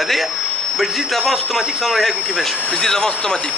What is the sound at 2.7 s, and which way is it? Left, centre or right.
Speech, centre.